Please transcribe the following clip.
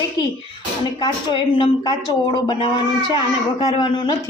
શેકી અને કાચો એમનેમ કાચો ઓળો બનાવવાનો છે, આને વઘારવાનો નથી.